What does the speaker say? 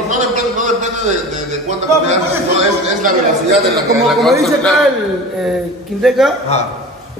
No depende de cuánta comida haces, sino es la velocidad en la que Como dice acá el Quinteca. Ajá.